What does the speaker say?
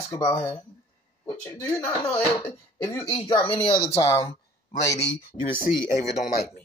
About him. What you, do you not know? If you eavesdrop any other time, lady, you will see Ava don't like me.